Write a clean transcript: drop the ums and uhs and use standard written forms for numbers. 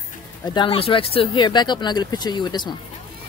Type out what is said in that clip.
A Indominus Rex too. Here, back up and I'll get a picture of you with this one.